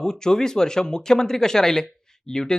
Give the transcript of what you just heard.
24 वर्ष मुख्यमंत्री कसे राहिले? ल्युटियन्स.